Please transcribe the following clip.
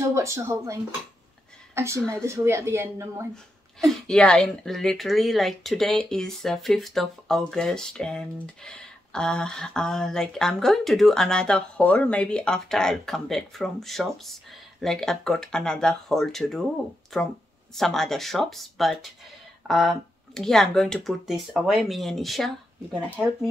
So watch the whole thing. Actually, no, this will be at the end, never mind. Yeah, in literally like today is 5th of August, and like I'm going to do another haul maybe after I'll come back from shops. Like I've got another haul to do from some other shops, but yeah, I'm going to put this away. Me and Isha, you're gonna help me.